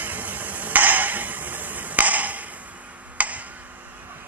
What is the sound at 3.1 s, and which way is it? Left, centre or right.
Tick-tock, right.